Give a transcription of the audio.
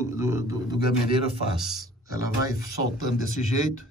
Do gameleira faz. Ela vai soltando desse jeito.